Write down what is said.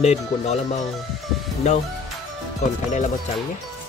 Nền của nó là màu nâu, còn cái này là màu trắng nhé.